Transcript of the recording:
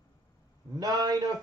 9 of